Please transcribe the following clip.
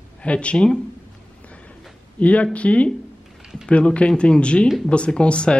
Retinho. E aqui, pelo que eu entendi, você consegue